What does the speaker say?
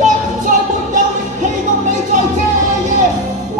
再沒有力氣共你在這夜。